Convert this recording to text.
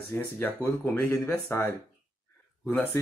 De acordo com o mês de aniversário. Os nascidos